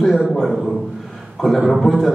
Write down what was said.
Estoy de acuerdo con la propuesta.